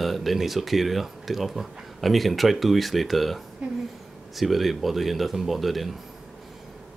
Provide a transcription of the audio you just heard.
Then it's okay, yeah, take off. I mean, you can try 2 weeks later, see whether it bothers him. Doesn't bother, then.